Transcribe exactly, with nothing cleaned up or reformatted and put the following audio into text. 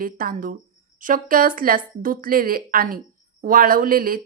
तांदूळ, शक्य असल्यास धुतलेले आणि वाळवलेले.